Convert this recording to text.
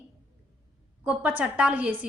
గొప్ప చట్టాలు చేసి.